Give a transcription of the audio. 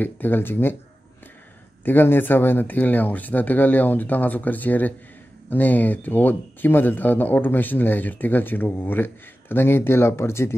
དེ་ག་ལ་གཅིག་ནས། དེ་ག་ལ་གནས་ཚར་བ་ཡིན་ན་དེ་ག་ལ་ཡོང་བར་བྱེད། ད་དེ་ག་ལ་ཡོང་དུས་ད་ང་ཚོ་ག་རེ་བྱེད་རེད། ཨ་ནི་འོ་དཀྱིལ་མ་དེ་ལ་ད་ཨོ་ཊོ་མེ་ཤིན་ལབ་ཡ་ཅིག་དེ་ག་ལ་གཅིག་འགྲོ་དགོས་རེད། ད་ལྟ་ངས་དེ་ལ་པར་ཆས་དེ།